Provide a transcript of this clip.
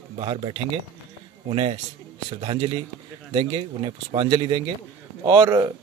बाहर बैठेंगे, उन्हें श्रद्धांजलि देंगे, उन्हें पुष्पांजलि देंगे और।